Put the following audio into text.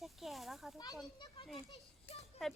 จะแก่แล้วค่ะทุกคน นี่